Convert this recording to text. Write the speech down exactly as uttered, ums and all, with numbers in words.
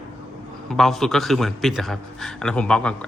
เบาสุดก็คือเหมือนปิดอะครับ อันนั้นผมเบาก่อน